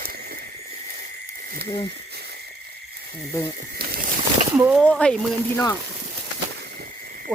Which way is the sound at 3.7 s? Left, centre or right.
Right.